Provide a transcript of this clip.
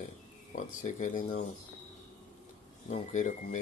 Pode ser que ele não queira comer.